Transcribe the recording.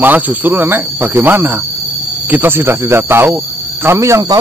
Malah justru nenek bagaimana? Kita sudah tidak tahu. Kami yang tahu.